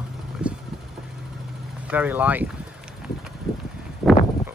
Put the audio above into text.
It's very light, but